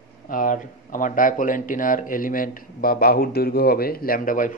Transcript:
আর আমার dipole অ্যান্টেনার element বা বাহুর দৈর্ঘ্য হবে ল্যামডা বাই।